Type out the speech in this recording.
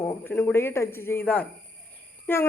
ഓപ്ഷനും കൂടി ടച്ച് ചെയ്താൽ ഞങ്ങൾ.